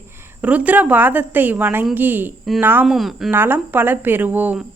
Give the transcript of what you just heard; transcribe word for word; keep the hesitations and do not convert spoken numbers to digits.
ருத்ரபாதத்தை வணங்கி நாமும் நலம் பல பெறுவோம்.